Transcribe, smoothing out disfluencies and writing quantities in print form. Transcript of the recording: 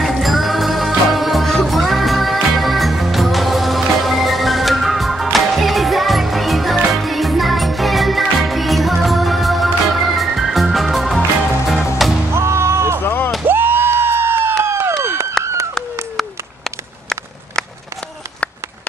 It's on.